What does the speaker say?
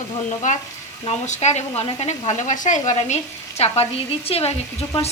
ধন্যবাদ, নমস্কার এবং অনেক অনেক ভালোবাসা। এবার আমি চাপা দিয়ে দিচ্ছি এবং কিছুক্ষণ।